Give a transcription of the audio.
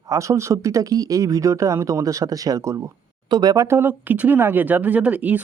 আসল সত্যিটা কি এই ভিডিওটা আমি তোমাদের সাথে শেয়ার করব। তো ব্যাপারটা হলো, কিছুদিন আগে যাদের যাদের ই